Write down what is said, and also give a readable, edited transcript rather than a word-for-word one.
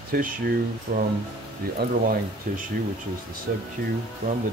Tissue from the underlying tissue, which is the subQ, from the